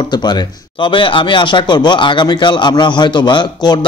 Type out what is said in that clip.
করতে পারে। তবে আমি আশা করব আগামীকাল আমরা হয়তোবা।